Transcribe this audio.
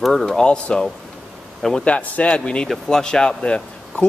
Inverter also. And with that said, we need to flush out the